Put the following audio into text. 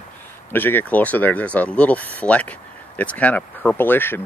As you get closer there, there's a little fleck. It's kind of purplish in